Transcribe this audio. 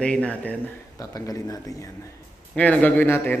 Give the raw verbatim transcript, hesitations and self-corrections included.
Natin, tatanggalin natin yan. Ngayon, ang gagawin natin,